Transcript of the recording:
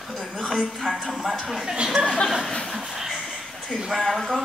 เผอิญไม่ค่อยทางธรรมะเท่าไหร่ ถือมาแล้วก็